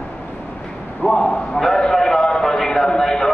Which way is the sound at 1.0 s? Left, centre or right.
Centre.